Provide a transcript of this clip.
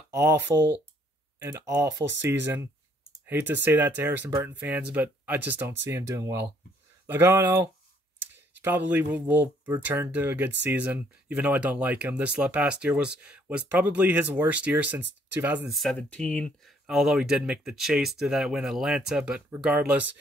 Awful, an awful season. Hate to say that to Harrison Burton fans, but I just don't see him doing well. Lagano, he probably will return to a good season, even though I don't like him. This past year was probably his worst year since 2017, although he did make the chase to that win Atlanta. But regardless,